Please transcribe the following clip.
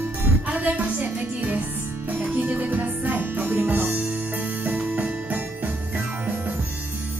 改めましてベティです。聞いててください。贈り物。